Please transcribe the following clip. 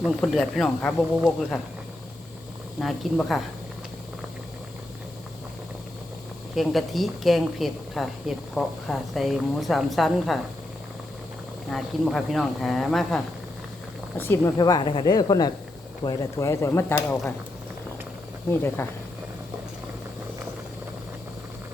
เบิ่งคนเดือดพี่น้องค่ะบกบกเลยค่ะ น่ากินบ่ค่ะ แกงกะทิแกงเผ็ดค่ะ เห็ดเผาะค่ะ ใส่หมูสามชั้นค่ะ น่ากินบ่ค่ะพี่น้องค่ะมาค่ะ มาซิมมาเพว่าเลยค่ะเด้อคนละถ้วยละถ้วยถ้วยมาตักเอาค่ะ นี่เลยค่ะ